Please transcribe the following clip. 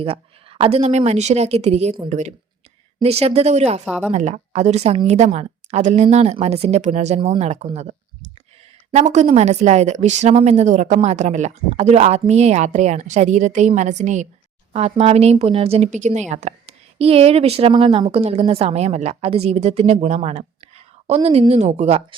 അത് നമ്മെ മനുഷ്യരാക്കി തിരികെ കൊണ്ടുവരും. നിശബ്ദത ഒരു അഭാവമല്ല, അതൊരു സംഗീതമാണ്. അതിൽ നിന്നാണ് മനസ്സിന്റെ പുനർജന്മവും നടക്കുന്നത്. നമുക്കൊന്ന് മനസ്സിലായത്, വിശ്രമം എന്നത് ഉറക്കം മാത്രമല്ല, അതൊരു ആത്മീയ യാത്രയാണ്. ശരീരത്തെയും മനസ്സിനെയും ആത്മാവിനെയും പുനർജനിപ്പിക്കുന്ന യാത്ര. ഈ 7 വിശ്രമങ്ങൾ നമുക്ക് നൽകുന്ന സമയമല്ല, അത് ജീവിതത്തിന്റെ ഗുണമാണ്. ഒന്ന് നിന്നു നോക്കുക.